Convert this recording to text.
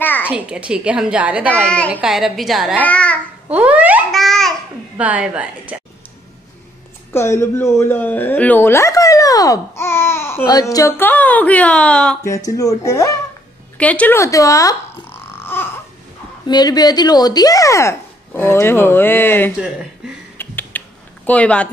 ठीक है ठीक है, हम जा रहे हैं दवाई लेने। कायरव भी जा रहा है। Bye bye. कायरव लोला है। लोला है कायरव? अच्छा क्या हो गया? कैसे लोटे? कैसे लोते हो आप? मेरी बेटी लोती है। ओए होए, कोई बात।